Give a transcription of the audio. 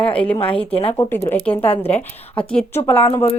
ಇಲ್ಲಿ ಮಾಹಿತಿಯನ್ನು ಕೊಟ್ಟಿದ್ರು. ಏಕೆಂತ ಅಂದರೆ ಅತಿ ಹೆಚ್ಚು ಫಲಾನುಭವಿ.